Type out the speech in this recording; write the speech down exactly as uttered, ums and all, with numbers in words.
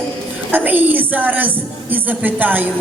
А ми її зараз і запитаємо.